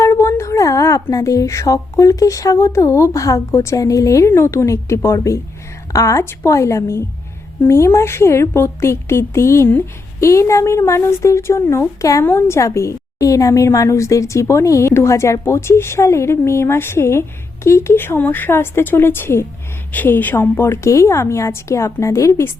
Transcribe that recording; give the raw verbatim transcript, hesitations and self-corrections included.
বন্ধুরা, আপনাদের সকলকে স্বাগত ভাগ্য চ্যানেলের নতুন একটি পর্বে। আজ পয়লা মে। মে মাসের প্রত্যেকটি দিন এ নামের মানুষদের জন্য কেমন যাবে, এ নামের মানুষদের জীবনে দু হাজার পঁচিশ সালের মে মাসে কি কি সমস্যা আসতে চলেছে, সেই সম্পর্কেই আমি আজকে আপনাদের বিস্তারিত।